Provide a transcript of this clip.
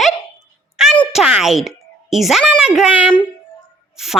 Untied is an anagram.